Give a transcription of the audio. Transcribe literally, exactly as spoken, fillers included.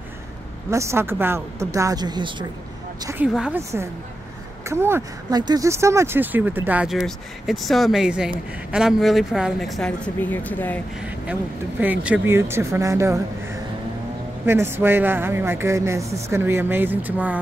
Let's talk about the Dodger history. Jackie Robinson. Come on. Like, there's just so much history with the Dodgers. It's so amazing. And I'm really proud and excited to be here today and paying tribute to Fernando Valenzuela. I mean, my goodness, it's gonna be amazing tomorrow.